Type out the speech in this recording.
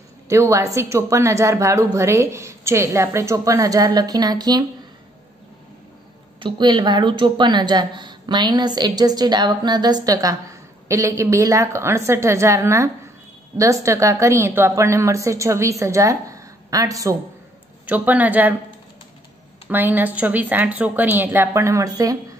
તેઓ વાર્ષિક 54,000 ભાડું ભરે છે, એટલે આપણે 54,000 લખી નાખીએ. ચૂકવેલ ભાડું 54,000 માઇનસ એડજસ્ટેડ આવકના 10%, એટલે કે 2,68,000ના 10% કરીએ તો આપણને મળશે 26,800. 54,000 માઇનસ 26,800 કરીએ એટલે આપણને મળશે.